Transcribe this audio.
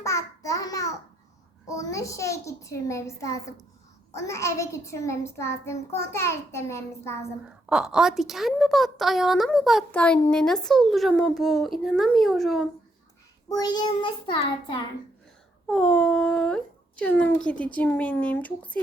Battı. Hemen onu şey getirmemiz lazım. Onu eve götürmemiz lazım. Kontrol etmemiz lazım. Aa, diken mi battı? Ayağına mı battı anne? Nasıl olur ama bu? İnanamıyorum. Bayılmış zaten. Ay canım kedicim benim. Çok